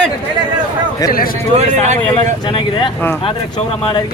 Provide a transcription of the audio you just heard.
Story, song ಎಲ್ಲ ಚೆನ್ನಾಗಿದೆ. ಆದ್ರೆ ಕ್ಷೌರ ಮಾಡೋರಿಗೆ.